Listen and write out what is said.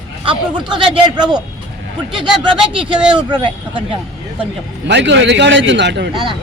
అప్పుడు గుర్తుకొస్తాడు దేవుడు ప్రభు. పుట్టిస్తే ప్రభే, తీసేవే ప్రభే. కొంచెం కొంచెం. మైక్ రికార్డ్ అవుతుంది ఆటోమేటిక్. నానా.